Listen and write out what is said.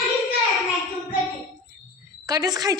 कधीच करत नाही तू कधी. कधीच खायची.